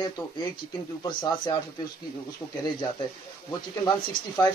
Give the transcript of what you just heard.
तो एक चिकन के ऊपर 7 से 8 रुपये उसको कैरेज जाता है। वो चिकन 165।